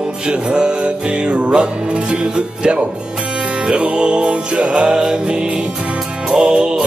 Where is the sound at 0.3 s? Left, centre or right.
Right.